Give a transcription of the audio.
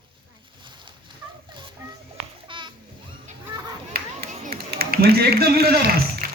म्हणजे एकदम विरोधाभास.